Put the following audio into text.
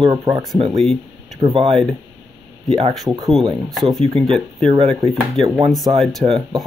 Approximately to provide the actual cooling. So if you can get, theoretically, if you can get one side to the